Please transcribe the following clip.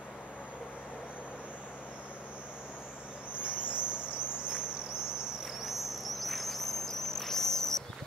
(no speech)